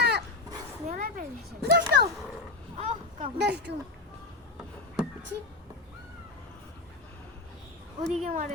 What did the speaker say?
মেলায় পেরেছে। দুষ্টু। দুষ্টু। ওদিকে মারে।